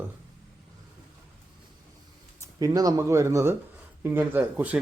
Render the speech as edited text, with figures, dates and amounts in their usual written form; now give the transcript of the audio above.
പിന്നെ നമുക്ക് വരുന്നത് ഇങ്ങനത്തെ കുഷ്യൻ.